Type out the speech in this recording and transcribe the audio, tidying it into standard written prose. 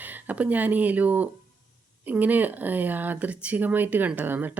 അപ്പം ഞാൻ ഏലോ ഇങ്ങനെ യാദൃച്ഛികമായിട്ട് കണ്ടതാണ് കേട്ടോ.